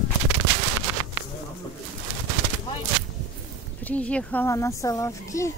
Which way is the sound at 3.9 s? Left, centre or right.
Centre.